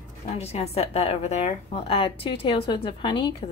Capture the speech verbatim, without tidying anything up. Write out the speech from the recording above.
I'm just gonna set that over there. We'll add two tablespoons of honey because